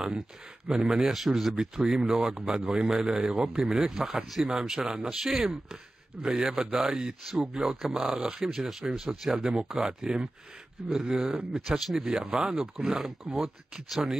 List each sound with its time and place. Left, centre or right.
0.7 s speech: centre
1.6 s speech: centre
9.3 s speech: centre